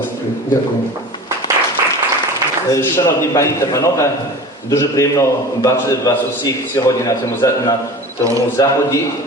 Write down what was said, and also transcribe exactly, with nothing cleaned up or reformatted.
Настрою. Дякую. Шановні пані та панове, дуже приємно бачити вас усіх сьогодні на цьому, на цьому заході.